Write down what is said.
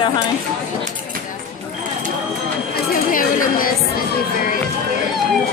Honey. I can't believe I would have missed. That'd be very weird.